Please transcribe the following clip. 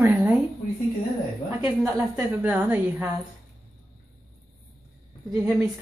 Really? What do you think of that, Ava? I gave him that leftover banana you had. Did you hear me?